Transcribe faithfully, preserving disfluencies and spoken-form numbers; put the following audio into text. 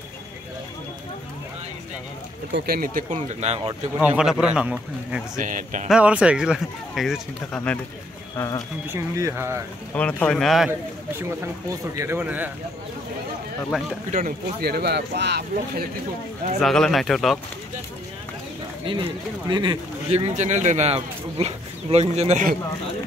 Token ni te kun na auto. Oh, kana pura nango exit. Na or se exit exit cinta kana de. Bising di ha. Abana thoi nai. Bising thang post ge de bana. Line ta. Kita nang post ge de ba ba vlog khai ti ko. Jagala naithok dok. Nini nini gaming channel de na vlogging channel.